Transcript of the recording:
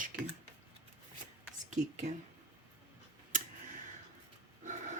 Скільки?